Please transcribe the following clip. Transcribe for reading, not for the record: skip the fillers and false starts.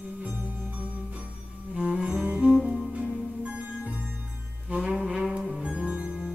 (no speech)